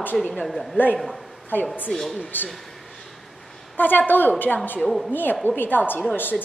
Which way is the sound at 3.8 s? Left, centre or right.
Left.